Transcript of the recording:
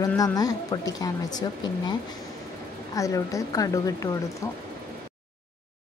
ഉഴുന്നൊന്ന് പൊട്ടിക്കാൻ വെച്ചു. പിന്നെ അതിലോട്ട് കടുകിട്ട് കൊടുത്തു.